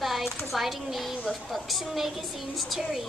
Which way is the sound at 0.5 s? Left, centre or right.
Centre.